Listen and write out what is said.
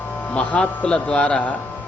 మహాత్ముల ద్వారా.